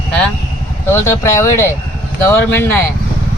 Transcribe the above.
हा, तो बोलतो प्रायव्हेट आहे, गव्हर्नमेंट नाही.